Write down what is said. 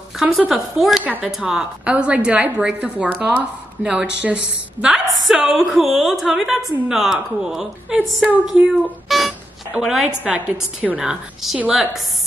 Comes with a fork at the top. I was like, did I break the fork off? No, it's just, that's so cool. Tell me that's not cool. It's so cute. What do I expect? It's tuna. She looks